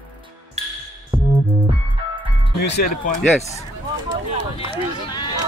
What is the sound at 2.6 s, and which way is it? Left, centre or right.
Speech, left.